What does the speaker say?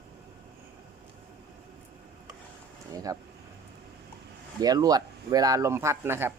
นี่ครับ เดี๋ยวลวดเวลาลมพัดนะครับ